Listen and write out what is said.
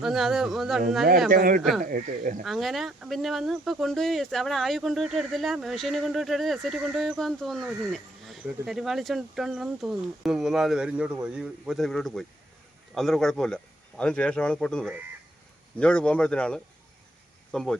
ഒന്ന് അത് അങ്ങനെ പിന്നെ വന്ന് ഇപ്പോൾ കൊണ്ടുപോയി അവിടെ ആയി കൊണ്ടുപോയിട്ട് എടുത്തില്ല, മെഷീനിൽ കൊണ്ടുപോയിട്ട് എടുത്ത് SIT കൊണ്ടുപോയിക്കാന്ന് തോന്നുന്നു. കുഞ്ഞിനെ കരിവാളിച്ചിട്ടുണ്ടെന്ന് തോന്നുന്നു. മൂന്നാല് പേര് ഇങ്ങോട്ട് പോയി, ഈ കൊച്ചിനെ വീടോട്ട് പോയി. അന്നേരം കുഴപ്പമില്ല. അതിന് ശേഷമാണ് പൊട്ടുന്നത്. ഇങ്ങോട്ട് പോകുമ്പോഴത്തേനാണ് സംഭവിച്ചത്.